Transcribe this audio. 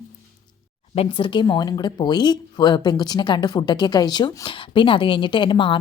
ബെൻസിർക്കയും മോനും കൂടെ പോയി പെങ്കൊച്ചിനെ കണ്ട് ഫുഡൊക്കെ കഴിച്ചു. പിന്നെ അത് കഴിഞ്ഞിട്ട് എന്റെ.